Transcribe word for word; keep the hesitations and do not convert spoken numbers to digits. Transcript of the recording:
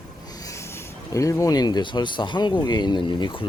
일본인데 설사 한국에 있는 유니클로.